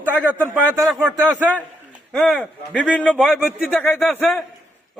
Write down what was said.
আগে পায়তারা করতে আছে, হ্যাঁ, বিভিন্ন ভয় ভীতি দেখাইতে আছে।